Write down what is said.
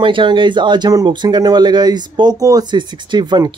My channel guys, आज हम unboxing करने वाले गाइस पोको C61 की।